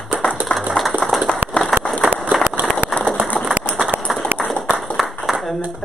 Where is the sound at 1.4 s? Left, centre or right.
Right.